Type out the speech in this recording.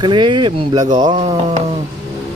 Kelip belaga.